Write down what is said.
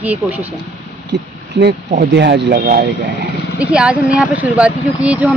की ये कोशिश है। कितने पौधे आज लगाए गए हैं? देखिए, आज हमने यहाँ पर शुरुआत की क्योंकि ये जो हम